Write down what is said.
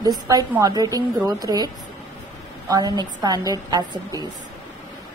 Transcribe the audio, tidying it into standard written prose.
despite moderating growth rates on an expanded asset base.